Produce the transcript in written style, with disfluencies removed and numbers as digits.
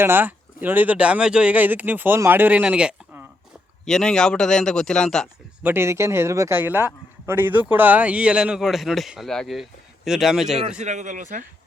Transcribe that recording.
ಅಣ್ಣ, ನೋಡಿ, ಇದು ಡ್ಯಾಮೇಜು. ಈಗ ಇದಕ್ಕೆ ನೀವು ಫೋನ್ ಮಾಡಿವ್ರಿ ನನಗೆ, ಏನೋ ಹಿಂಗೆ ಆಗ್ಬಿಟ್ಟದೆ ಅಂತ ಗೊತ್ತಿಲ್ಲ ಅಂತ. ಬಟ್ ಇದಕ್ಕೇನು ಹೆದರ್ಬೇಕಾಗಿಲ್ಲ. ನೋಡಿ, ಇದು ಕೂಡ, ಈ ಎಲೆನೂ ಕೂಡ ನೋಡಿ. ಅಲ್ಲಿ ಹಾಗೆ. ಇದು ಡ್ಯಾಮೇಜ್ ಆಗಿದೆ. ಆಗೋದಲ್ವಾ ಸರ್?